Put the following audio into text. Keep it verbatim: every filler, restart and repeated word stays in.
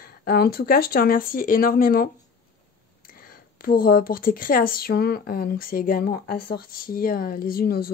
Euh, en tout cas, je te remercie énormément pour, euh, pour tes créations. Euh, donc c'est également assorti euh, les unes aux autres.